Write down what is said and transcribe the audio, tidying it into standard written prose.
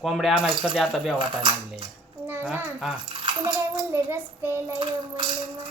कोंबड्या आणायचं सध्या आता ब्या वाटायला लागले. ना. हा. ना. हा. तिला काय म्हणले, रस प्यायला ये म्हणलं.